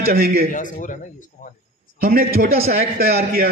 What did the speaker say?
चाहेंगे। हमने एक छोटा सा एक्ट तैयार किया।